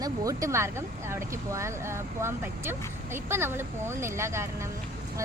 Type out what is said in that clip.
Boat മാർഗം അവിടേക്ക് പോകാൻ പറ്റും. ഇപ്പം നമ്മൾ പോകുന്നില്ല, കാരണം.